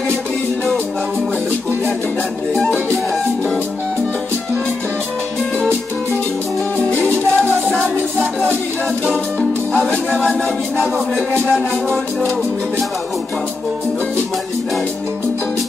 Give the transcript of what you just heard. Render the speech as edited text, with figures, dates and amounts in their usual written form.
Abenge bano binago mekenda na ngolo, me trabajo pambo, no kumalidade.